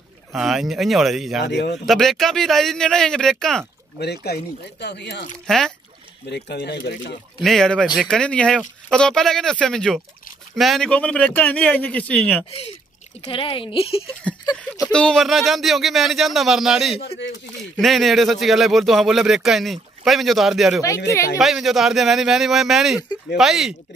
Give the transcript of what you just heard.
हां, इ'यां होना जी, जान दे। तां ब्रेकां भी लाई दिंदे ना, इ'यां ब्रेकां। ब्रेकां ही नहीं। हैं? ब्रेकां भी नहीं चलदी है। नहीं यार भाई, ब्रेकां नहीं होंदियां है। ओह् तो पैह्लें गै दस्सेआ मिंजो। मैं नहीं कोमल, ब्रेकां नहीं आइयां किश इ'यां। खरा है नहीं। तू मरना चांह्दी होगी, मैं नहीं चांह्दा मरना अड़ी। नहीं, नहीं अड़े, सच्ची गल्ल है, बोल, तू हां बोले ब्रेकां ही नहीं। भाई, मिंजो उतार दे यार। भाई, मिंजो उतार दे, मैं नहीं, मैं नहीं, मैं नहीं। भाई।